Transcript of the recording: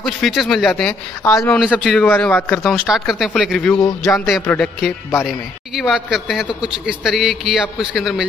कुछ फीचर्स मिल जाते हैं। आज मैं उन्हीं सब चीज़ों के बारे में बात करता हूँ। स्टार्ट करते हैं फुल एक रिव्यू को, जानते हैं प्रोडक्ट के बारे में। की बात करते हैं तो कुछ इस तरीके की आपको इसके अंदर मिल।